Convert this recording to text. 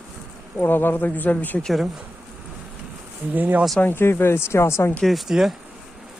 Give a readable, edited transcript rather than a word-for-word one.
Oraları da güzel bir çekerim. Yeni Hasankeyf ve eski Hasankeyf diye.